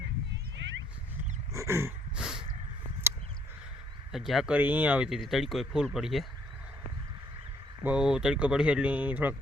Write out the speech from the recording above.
ઝાકરી અહીંયા આવી હતી, તડકો ફૂલ પડી છે, બહુ તડકો પડી છે એટલે થોડાક.